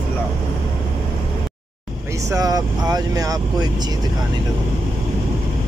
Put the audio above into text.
भाई साहब आज मैं आपको एक चीज़ दिखाने लगा।